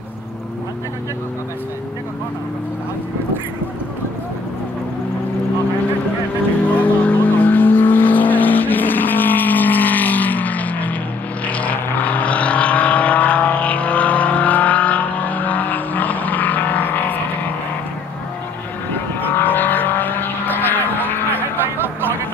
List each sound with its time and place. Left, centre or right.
6.8 s vehicle: left
19.2 s vehicle: left
21.7 s a sound: right